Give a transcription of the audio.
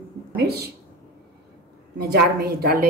मिर्च मैं जार में ही डाल ले।